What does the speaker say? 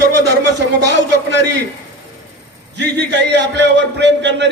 सर्व धर्म समभाव जपणारी, जी जी काही आपल्यावर प्रेम करणारी.